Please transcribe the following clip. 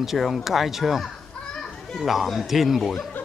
象街窗，南天門。